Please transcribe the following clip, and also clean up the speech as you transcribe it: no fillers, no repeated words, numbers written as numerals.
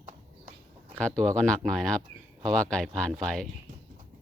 ค่าตัวก็หนักหน่อยนะครับ เพราะว่าไก่ผ่านไฟ